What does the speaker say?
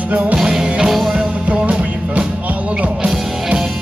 Way over in the corner we felt all alone.